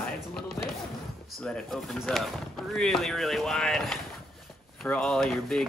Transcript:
Sides a little bit so that it opens up really, really wide for all your big